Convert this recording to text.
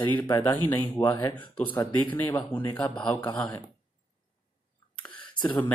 शरीर पैदा ही नहीं हुआ है तो उसका देखने व होने का भाव कहाँ है? सिर्फ।